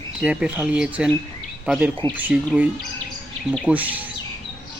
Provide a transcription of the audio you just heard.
ট্র্যাপে ফালিয়েছেন, তাদের খুব শীঘ্রই মুখোশ।